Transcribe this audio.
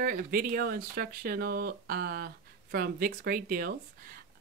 Video instructional from Vic's Great Deals.